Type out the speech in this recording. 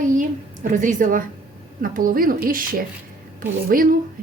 Її, розрізала наполовину і ще половину.